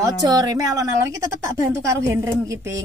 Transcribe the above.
Ojo reme alon-alon iki tetep tak bantu karo handrem iki, Ping.